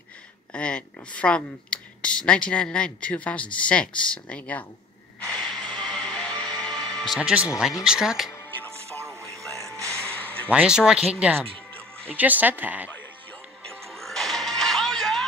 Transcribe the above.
And from 1999 to 2006. So there you go. Was that just lightning struck? In a faraway land, Why is there a kingdom? They just said that. By a young emperor.